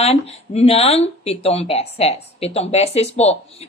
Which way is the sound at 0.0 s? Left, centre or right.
Left.